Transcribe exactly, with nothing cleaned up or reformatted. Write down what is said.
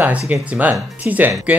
아시겠지만 티젠 꽤.